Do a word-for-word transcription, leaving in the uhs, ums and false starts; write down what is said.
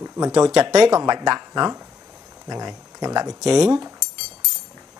មិនចូលចិត្តទេក៏មិនបាច់ដាក់ណោះហ្នឹងហើយខ្ញុំដាក់ប៊ីចេង។